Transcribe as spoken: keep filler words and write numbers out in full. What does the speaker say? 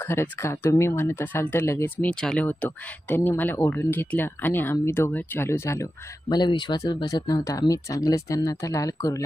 खरंच का? तुम्ही म्हणत असाल तर लगेच मी चालू होतो. त्यांनी मला ओढून घेतलं आणि आम्ही दोघं चालू झालो. मला विश्वासच बसत नव्हता. मी चांगलंच त्यांना आता लाल करू.